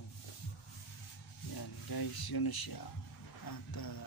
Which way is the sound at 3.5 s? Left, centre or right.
Left.